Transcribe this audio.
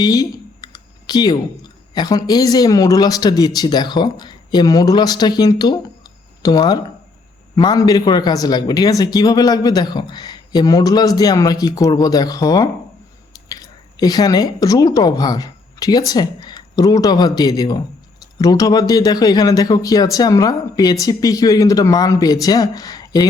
PQ। এখন এই যে মডুলাসটা দিচ্ছি, দেখো এই মডুলাসটা কিন্তু তোমার মান বের করার কাজে লাগবে, ঠিক আছে? কিভাবে লাগবে দেখো, এই মডুলাস দিয়ে আমরা কি করব দেখো, এখানে রুট ওভার, ঠিক আছে, রুট ওভার দিয়ে দিব। রুট ওভার দিয়ে দেখো এখানে দেখো কি আছে, আমরা পেয়েছি PQ এর কিন্তু একটা মান পেয়েছি, হ্যাঁ।